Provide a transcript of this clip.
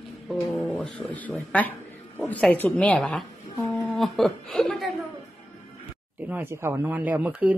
โอ้ สวยๆ ไป โอ้ ใส่ชุดแม่วะ อ๋อ เด็กน้อยสิเข้านอนแล้ว เมื่อคืน